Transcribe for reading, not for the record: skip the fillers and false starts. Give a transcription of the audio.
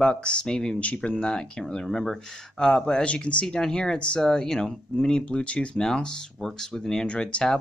Maybe even cheaper than that. I can't really remember. But as you can see down here, it's you know, mini Bluetooth mouse, works with an Android tablet.